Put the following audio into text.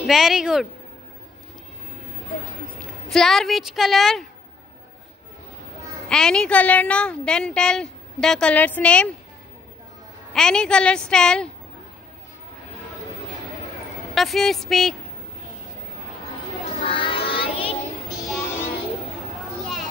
Very good. Flower which color? Any color na? Then tell the color's name. Any colors tell. Of you speak. White, pink, yellow.